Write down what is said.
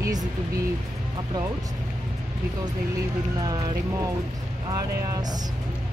Easy to be approached because they live in remote areas.